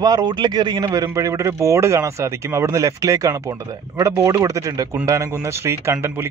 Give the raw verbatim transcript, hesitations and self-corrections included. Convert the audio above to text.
അപ്പോൾ ആ റൂട്ടിൽ കയറി ഇങ്ങനെ വരുമ്പോൾ ഇവിടെ ഒരു ബോർഡ് കാണാൻ സാധിക്കും. അവിടുന്ന് ലെഫ്റ്റിലേക്കാണ് പോകേണ്ടത്. ഇവിടെ ബോർഡ് കൊടുത്തിട്ടുണ്ട്, കുണ്ടാനംകുന്ന് ശ്രീ കണ്ടൻപുലി.